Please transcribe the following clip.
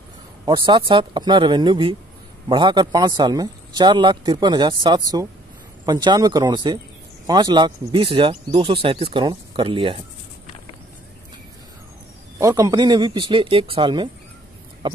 और साथ साथ अपना रेवेन्यू भी बढ़ाकर 5 साल में 4,53,795 करोड़ से 5,20,237 करोड़ कर लिया है। और कंपनी ने भी पिछले एक साल में।